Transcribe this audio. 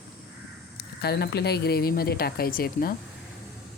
कारण आपल्याला हे ग्रेव्हीमध्ये टाकायचे आहेत ना.